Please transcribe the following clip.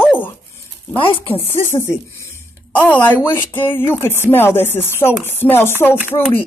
Oh, nice consistency. Oh, I wish that you could smell this. It smells so fruity.